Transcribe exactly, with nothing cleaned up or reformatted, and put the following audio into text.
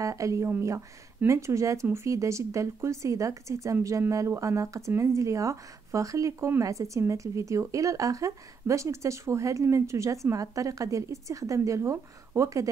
اليومية. منتوجات مفيدة جدا لكل سيدة كتهتم بجمال وأناقة منزلها، فخليكم مع تتمة الفيديو إلى الآخر باش نكتشفوا هاد المنتوجات مع الطريقة ديال الاستخدام ديالهم وكذلك.